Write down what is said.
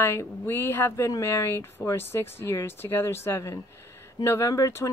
We have been married for 6 years, together 7. November